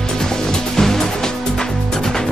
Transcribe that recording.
(no speech)